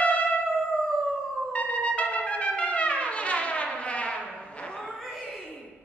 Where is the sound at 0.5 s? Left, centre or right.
Centre.